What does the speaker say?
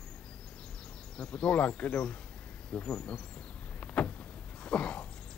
I put all anchor down. No.